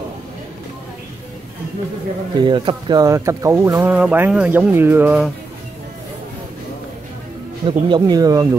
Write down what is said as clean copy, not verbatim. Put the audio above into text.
Thì cách cấu nó bán giống như, nó cũng giống như người.